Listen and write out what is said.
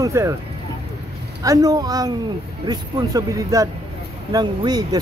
Sir, ano ang responsibilidad ng We the